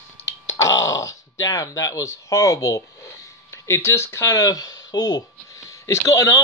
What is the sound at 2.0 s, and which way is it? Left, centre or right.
Speech, left.